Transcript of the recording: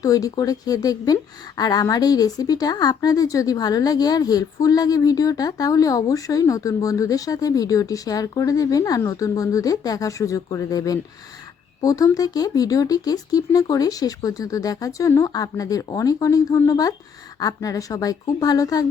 তৈরি করে খেয়ে দেখবেন। আর আমার এই রেসিপিটা আপনাদের যদি ভালো লাগে আর হেল্পফুল লাগে ভিডিওটা, তাহলে অবশ্যই নতুন বন্ধুদের সাথে ভিডিওটি শেয়ার করে দেবেন আর নতুন বন্ধুদের দেখার সুযোগ করে দেবেন। প্রথম থেকে ভিডিওটিকে স্কিপ না করে শেষ পর্যন্ত দেখার জন্য আপনাদের অনেক অনেক ধন্যবাদ। আপনারা সবাই খুব ভালো থাকবেন।